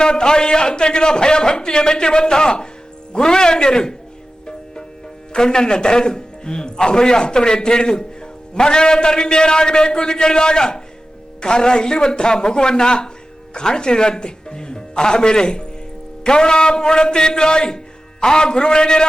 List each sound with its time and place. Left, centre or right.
0.0 s a man's voice: left
4.4 s music: left
5.3 s a man's voice: left